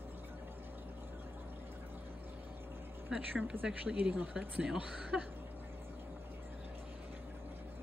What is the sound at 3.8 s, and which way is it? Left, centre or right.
A woman's voice, right.